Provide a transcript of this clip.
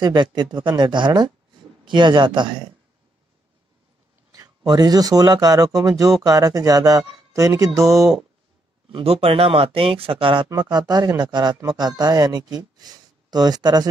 से व्यक्तित्व का निर्धारण किया जाता है। और ये जो 16 कारकों में जो कारक ज़्यादा, तो इनके दो परिणाम आते हैं, एक सकारात्मक आता है, एक नकारात्मक आता है, यानी कि तो इस तरह से।